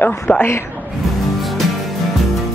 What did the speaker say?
Bye.